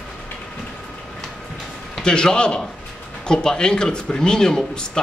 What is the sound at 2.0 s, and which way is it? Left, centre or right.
Speech, centre.